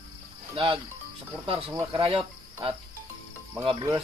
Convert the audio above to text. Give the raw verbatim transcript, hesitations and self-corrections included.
Nagsuportar sa mga karayot at mga viewers.